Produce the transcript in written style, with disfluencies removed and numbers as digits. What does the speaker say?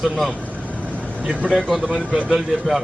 ఇప్పుడే కొంతమంది పెద్దలు చెప్పారు.